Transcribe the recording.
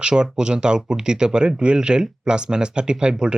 100 watt পর্যন্ত output দিতে পারে dual rail ±35 ভোল্টের।